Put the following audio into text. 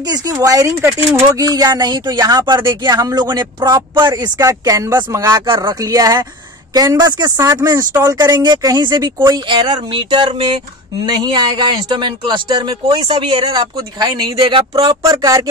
कि इसकी wiring cutting होगी या नहीं। तो यहाँ पर देखिए हम लोगों ने प्रॉपर इसका कैनवस मंगाकर रख लिया है। कैनवस के साथ में इंस्टॉल करेंगे, कहीं से भी कोई एरर मीटर में नहीं आएगा, इंस्ट्रूमेंट क्लस्टर में कोई सा भी एरर आपको दिखाई नहीं देगा। प्रॉपर कार के।